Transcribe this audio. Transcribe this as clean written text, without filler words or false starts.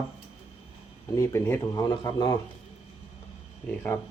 อันนี้เป๋นเห็ดของเฮานะครับเนาะ นี่ครับ